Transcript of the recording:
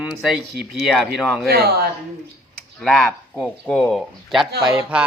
ใส่ขี้เพียพี่น้องเอ้ย ลาบโกโก้ จัดไปพ